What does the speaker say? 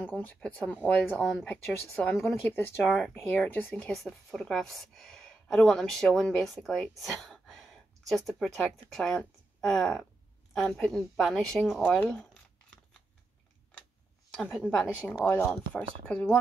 I'm going to put some oils on pictures, so I'm going to keep this jar here just in case the photographs, I don't want them showing basically, so just to protect the client. I'm putting banishing oil. I'm putting banishing oil on first because we want